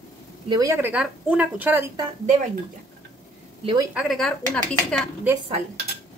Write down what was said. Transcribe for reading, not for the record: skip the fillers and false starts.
Le voy a agregar una cucharadita de vainilla. Le voy a agregar una pizca de sal.